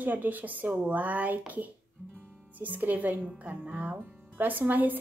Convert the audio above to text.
Já deixa seu like, se inscreva aí no canal. Próxima receita.